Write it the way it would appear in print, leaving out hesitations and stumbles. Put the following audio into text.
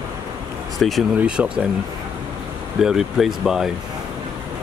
Stationery shops, and they're replaced by